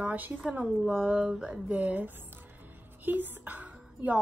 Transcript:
Gosh, he's gonna love this. Y'all.